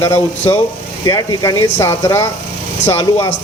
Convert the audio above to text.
उत्सव त्या ठिकाणी साजरा चालू.